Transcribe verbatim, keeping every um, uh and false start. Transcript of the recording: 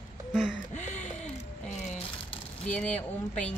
Eh, viene un peinado.